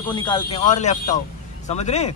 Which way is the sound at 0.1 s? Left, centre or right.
Centre.